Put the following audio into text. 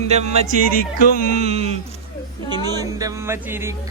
അമ്മ ചിരിക്കും, ഇനി എന്റെ അമ്മ ചിരിക്കും.